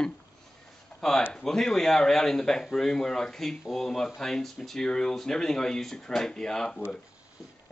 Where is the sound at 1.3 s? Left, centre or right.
Centre.